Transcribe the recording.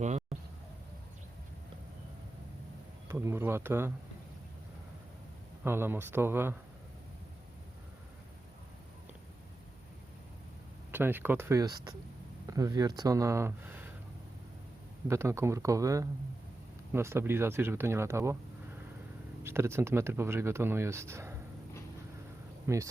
Podmurłate, ala mostowe. Część kotwy jest wwiercona w beton komórkowy dla stabilizacji, żeby to nie latało. 4 cm powyżej betonu jest miejsce.